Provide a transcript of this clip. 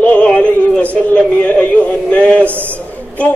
الله عليه وسلم: يا أيها الناس.